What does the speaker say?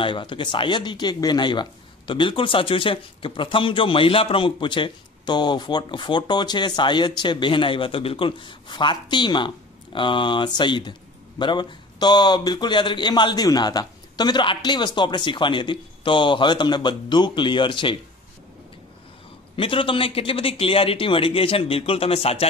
આવ્યા? તો કે શાયદ કે એક બેન આવ્યા. તો બિલકુલ સાચું છે કે પ્રથમ જો મહિલા પ્રમુખ પૂછે તો ફોટો છે, શાયદ છે, બહેન આવ્યા, તો બિલકુલ ફાતિમા સઈદ, બરાબર. તો બિલકુલ યાદ રાખી, એ માલદીવના હતા. તો મિત્રો, આટલી વસ્તુ આપણે શીખવાની હતી, તો હવે તમને બધું ક્લિયર છે. મિત્રો, તમને કેટલી બધી ક્લિયરિટી મળી ગઈ છે અને બિલકુલ તમે સાચા.